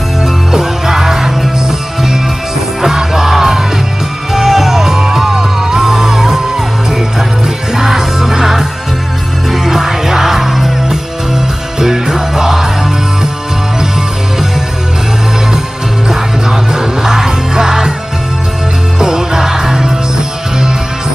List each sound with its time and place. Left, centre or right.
0.2 s music: centre
16.1 s music: right
18.9 s music: right